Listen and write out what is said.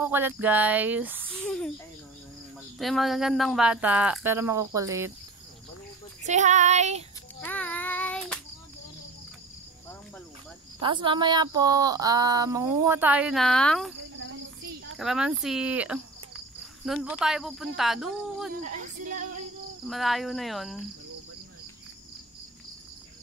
Makukulit, guys. Ito yung magagandang bata, pero makukulit. Say hi! Hi! Tapos mamaya po, manguha tayo ng kalamansi. Doon po tayo pupunta. Doon. Malayo na yon.